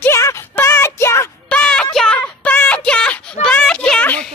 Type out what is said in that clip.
Pacha, pacha, pacha, pacha.